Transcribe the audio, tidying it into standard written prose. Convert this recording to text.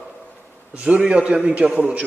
Zurriyoti ham inkor qiluvchi.